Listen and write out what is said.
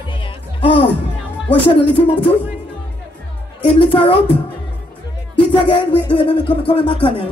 Oh, what should I lift him up to? Him lift her up? It again. Wait, wait, wait, come, come, McConnell.